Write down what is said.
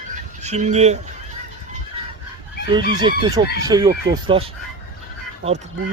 Şimdi söyleyecek de çok bir şey yok dostlar. Artık bu